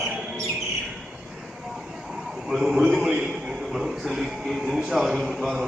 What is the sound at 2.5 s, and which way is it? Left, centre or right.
A man's voice, centre.